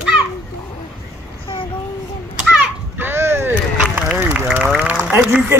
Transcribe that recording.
There you go. And you can